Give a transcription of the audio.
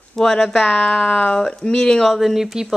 What about meeting all the new people?